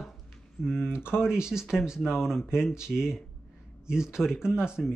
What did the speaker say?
커리 시스템에서 나오는 벤치 install이 끝났습니다.